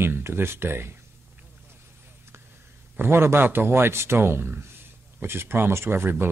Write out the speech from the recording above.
To this day. But what about the white stone, which is promised to every believer?